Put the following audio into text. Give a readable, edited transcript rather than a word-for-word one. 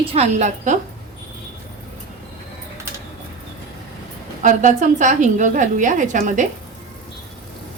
छान लागतं. अर्धा चमचा हिंग घालूया ह्याच्यामध्ये.